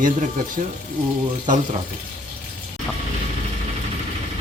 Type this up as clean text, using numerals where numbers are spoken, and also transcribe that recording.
नियंत्रण कक्ष चालूच राहतो.